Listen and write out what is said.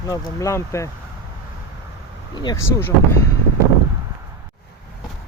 Nową lampę i niech służą.